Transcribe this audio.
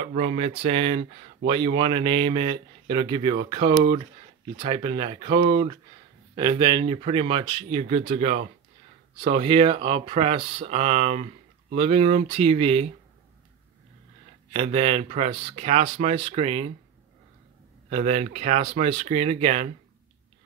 Room it's in, what you want to name it. It'll give you a code. You type in that code, and then you're good to go. So here I'll press living room TV, and then press cast my screen, and then cast my screen again.